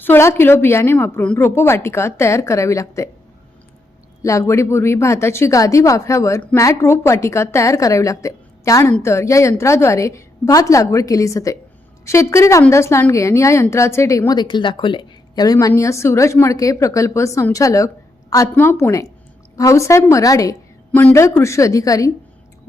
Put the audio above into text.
16 kilo बियाणे वापरून रोपवाटिका तयार करावी लागते. लागवडीपूर्वी भाताची गादी वाफ्यावर मॅट रोपवाटिका तयार करावी लागते. त्यानंतर या यंत्राद्वारे भात लागवड केली जाते. शेतकरी रामदास लांडगे यांनी या यंत्राचे डेमो देखील दाखवले. यावेळी माननीय सूरज मडके, प्रकल्प संचालक, आत्मा पुणे, भाऊसाहेब मराडे, मंडळ कृषी अधिकारी.